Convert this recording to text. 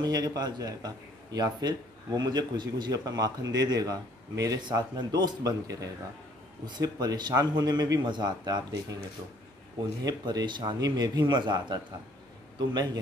मैया के पास जाएगा, या फिर वो मुझे खुशी खुशी अपना माखन दे देगा, मेरे साथ में दोस्त बन के रहेगा। उसे परेशान होने में भी मज़ा आता है, आप देखेंगे तो उन्हें परेशानी में भी मज़ा आता था। तो मैं।